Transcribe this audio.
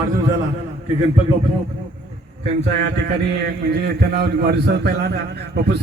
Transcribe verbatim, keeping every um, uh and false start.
वाढदिवस झाला की गणपती बाप्पू त्यांचा या ठिकाणी म्हणजे त्यांना वाढदिवसाचा पहिला बापू.